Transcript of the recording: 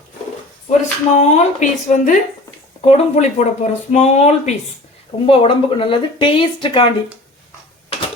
ஒரு small piece வந்து கொடும்புளி போட போகிறோம். ஸ்மால் பீஸ், ரொம்ப உடம்புக்கு நல்லது, டேஸ்ட்டுக்காண்டி.